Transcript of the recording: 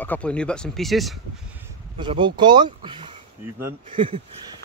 A couple of new bits and pieces. There's a bull Colin. Evening.